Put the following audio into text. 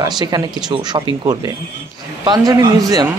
সেখানে কিছু শপিং করবে। পাঞ্জাবি মিউজিয়াম।